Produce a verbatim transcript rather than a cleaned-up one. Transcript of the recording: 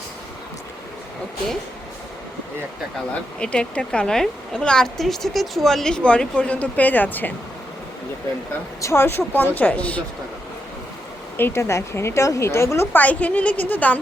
ওকে, এই একটা কালার। এটা একটা কালার। এগুলো আটত্রিশ থেকে চুয়াল্লিশ বডি পর্যন্ত পেয়ে যাচ্ছেন। এই যে প্যান্টটা। ছয়শো পঞ্চাশ। পঞ্চাশ টাকা। এইটা দেখেন, এটাও হিট। এগুলো পাইকারি নিলে কিন্তু দাম।